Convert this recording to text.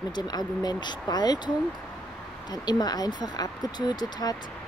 Mit dem Argument Spaltung dann immer einfach abgetötet hat.